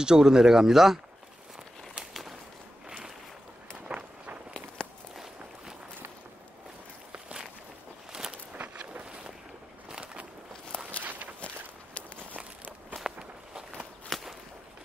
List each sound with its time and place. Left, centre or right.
0.0 s speech: centre
3.9 s run: centre
4.8 s walk: centre
5.1 s walk: centre
8.1 s walk: centre
8.5 s vehicle: right
9.8 s a sound: centre
11.0 s walk: right
13.0 s walk: centre
14.0 s walk: centre